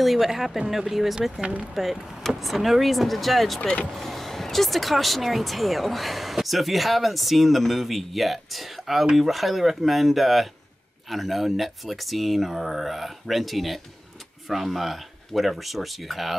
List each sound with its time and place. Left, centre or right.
0.0 s speech: centre
3.6 s speech: left
3.9 s speech: centre